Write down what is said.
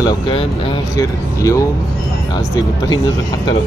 لو كان آخر يوم، قصدي مضطرين ننزل حتى لو.